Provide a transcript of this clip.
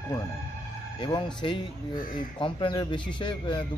করে নেয় এবং সেই এই কমপ্লেনের বেসিসে।